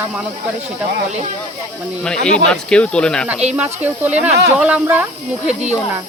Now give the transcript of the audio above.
মানত করে সেটা ফলে। মানে মানে এই মাছ কেউ তোলে না এখন? না, এই মাছ কেউ তোলে না। জল আমরা মুখে দিও না।